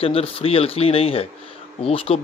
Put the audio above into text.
अंदर free alkali नहीं है, वो उसको।